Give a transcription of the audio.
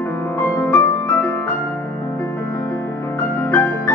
(no speech)